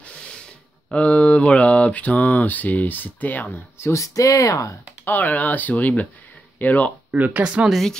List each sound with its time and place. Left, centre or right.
0.8 s mantra: left
3.9 s speech: left
5.0 s mantra: left
7.1 s speech: right
7.4 s speech: centre
7.7 s speech: centre